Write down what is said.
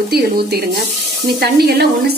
ஊற்றி இதில் ஊற்றிடுங்க. நீ தண்ணி எல்லாம் ஒன்று.